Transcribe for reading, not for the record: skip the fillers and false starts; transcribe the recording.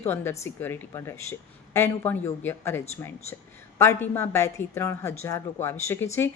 તો અંદર સિક્યોરિટી પણ રહેશે, એનું પણ યોગ્ય અરેન્જમેન્ટ છે. પાર્ટીમાં 2થી 3 હજાર લોકો આવી શકે છે.